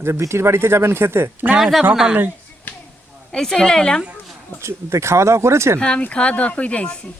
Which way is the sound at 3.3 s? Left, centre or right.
Centre.